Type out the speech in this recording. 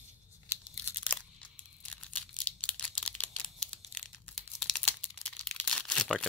If I can.